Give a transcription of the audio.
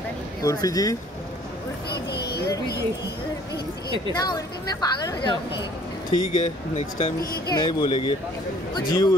उर्फी जी। उर्फी जी, उर्फी जी, उर्फी जी, इतना उर्फी में पागल हो जाऊंगी। ठीक है, नेक्स्ट टाइम नहीं बोलेंगे जी।